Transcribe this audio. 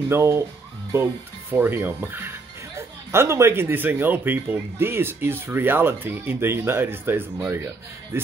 No vote for him. I'm not making this thing up, people. This is reality in the United States of America. This